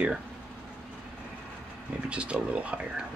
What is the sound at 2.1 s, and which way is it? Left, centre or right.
Speech, right.